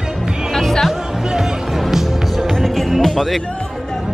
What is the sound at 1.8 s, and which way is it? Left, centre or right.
Music, centre.